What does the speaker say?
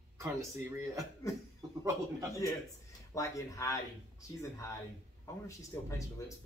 Carniceria rolling out. Yes, like in hiding. She's in hiding. I wonder if she still paints her lips.